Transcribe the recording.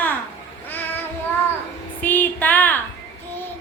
Sita.